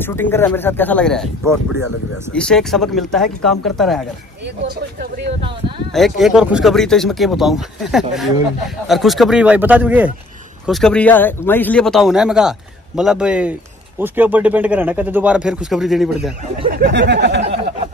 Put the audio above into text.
Shooting कर रहा है मेरे साथ, कैसा लग रहा है? बहुत बढ़िया लग रहा है सर। इससे एक सबक मिलता है कि काम करता रहा अगर। एक और खुशखबरी बताओ ना। एक और खुशखबरी तो इसमें क्या बताऊं? और खुशखबरी भाई बता दूंगे, खुशखबरी यार मैं इसलिए बताऊं ना, मैं कहा मतलब उसके ऊपर डिपेंड करे ना, कहते दोबारा फिर खुशखबरी देनी पड़ जाए।